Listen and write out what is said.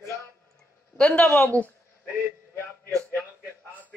गंदा बाबू।